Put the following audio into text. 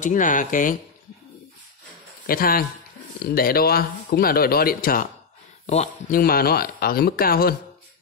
Chính là cái thang để đo, cũng là để đo điện trở, đúng không ạ? Nhưng mà nó ở cái mức cao hơn.